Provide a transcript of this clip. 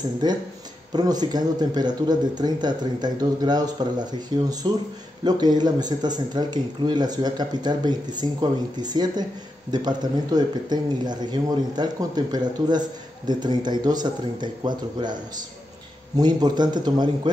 Descender, pronosticando temperaturas de 30 a 32 grados para la región sur, lo que es la meseta central que incluye la ciudad capital 25 a 27, departamento de Petén y la región oriental con temperaturas de 32 a 34 grados. Muy importante tomar en cuenta.